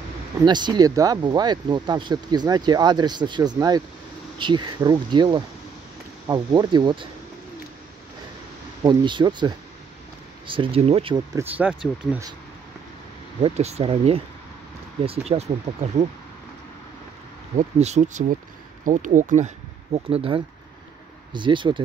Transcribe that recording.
Насилие, да, бывает, но там все-таки, знаете, адресно все знают, чьих рук дело. А в городе вот он несется среди ночи. Вот представьте, вот у нас в этой стороне, я сейчас вам покажу. Вот несутся, вот, а вот окна, окна, да. Здесь вот.